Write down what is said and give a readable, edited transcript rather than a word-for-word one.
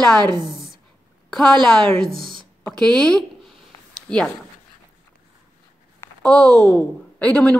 Colors، colors. Okay، يلا O، عيدوا من.